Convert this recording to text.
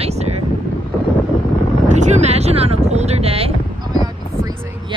Nicer. Could you imagine on a colder day? Oh my god, I'd be freezing.